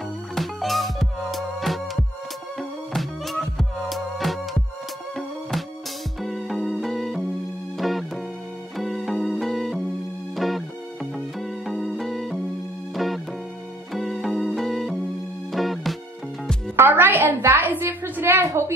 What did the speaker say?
Alright, and that is it for today. I hope you